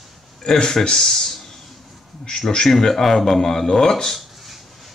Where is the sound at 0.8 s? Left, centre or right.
Centre.